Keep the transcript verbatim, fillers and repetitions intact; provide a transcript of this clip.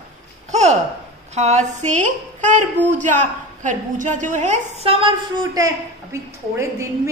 ख, ख से खरबूजा। खरबूजा जो है समर फ्रूट है, अभी थोड़े दिन में।